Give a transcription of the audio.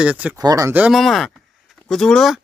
যাচ্ছে খড় আনতে। মামা কুচু বুড়ো।